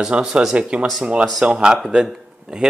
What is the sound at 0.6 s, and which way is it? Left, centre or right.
A man's voice, right.